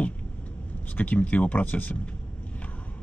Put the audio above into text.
С какими-то его процессами.